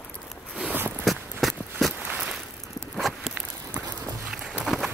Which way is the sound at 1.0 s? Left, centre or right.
Centre.